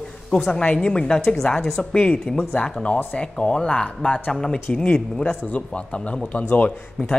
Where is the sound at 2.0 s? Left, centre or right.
Left.